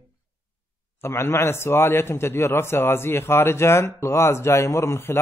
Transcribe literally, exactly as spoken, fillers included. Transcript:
طبعا معنى السؤال يتم تدوير رفسة غازية خارجا، الغاز جاي يمر من خلال.